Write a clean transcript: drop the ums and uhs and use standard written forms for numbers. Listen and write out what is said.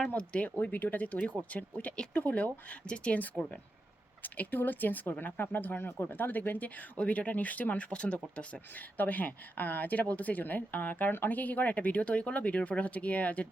মধ্যে ওই ভিডিওটা যে তৈরি করছেন ওইটা একটু হলেও যে চেঞ্জ করবেন। একটু হলেও চেঞ্জ করবেন। আপনি আপনার ধরনের করবেন। তাহলে দেখবেন যে ওই ভিডিওটা নিশ্চয়ই মানুষ পছন্দ করতেছে। তবে হ্যাঁ, যেটা বলতেছি এইজন্যে, কারণ অনেকেই কী করে, একটা ভিডিও তৈরি করলো, ভিডিওর উপরে হচ্ছে গিয়ে যে।